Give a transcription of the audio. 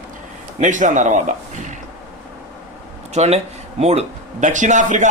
Next దాని తర్వాత చూడండి 3, దక్షిణాఫ్రికా.